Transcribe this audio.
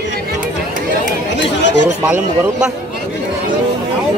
Kurus malam buka bah.